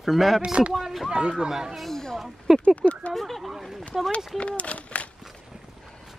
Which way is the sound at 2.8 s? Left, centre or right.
Left.